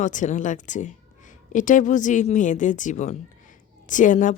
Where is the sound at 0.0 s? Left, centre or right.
Left.